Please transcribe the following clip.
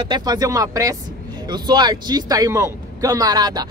Até fazer uma prece. Eu sou artista, irmão, camarada.